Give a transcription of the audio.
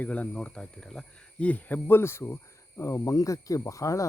ಗಳನ್ನು ನೋಡ್ತಾ ಇದ್ದೀರಲ್ಲ, ಈ ಹೆಬ್ಬಲಸು ಮಂಗಕ್ಕೆ ಬಹಳ.